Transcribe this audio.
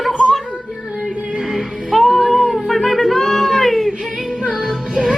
ทุกคน โอ้ไฟไหม้ไปเลย